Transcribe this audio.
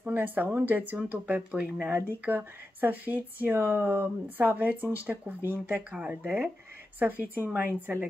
Spune să ungeți untul pe pâine, adică să aveți niște cuvinte calde, să fiți mai înțelegători.